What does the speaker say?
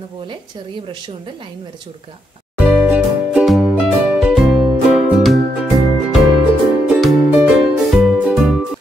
പോലെ ചെറിയ ബ്രഷ് കൊണ്ട് ലൈൻ വരച്ചു കൊടുക്കുക.